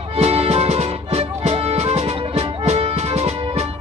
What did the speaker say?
(no speech)